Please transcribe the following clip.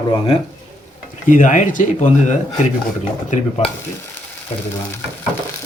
சாப்பிடுவாங்க. இது ஆயிடுச்சு. இப்போ வந்து இதை திருப்பி போட்டுக்கலாம். திருப்பி பார்த்துட்டு எடுத்துக்கலாம்.